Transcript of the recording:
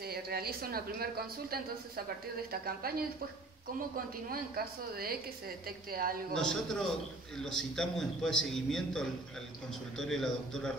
Se realiza una primera consulta entonces a partir de esta campaña y después, ¿cómo continúa en caso de que se detecte algo? Nosotros lo citamos después de seguimiento al consultorio de la doctora.